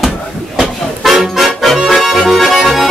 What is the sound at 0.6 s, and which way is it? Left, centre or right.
Accordion, centre.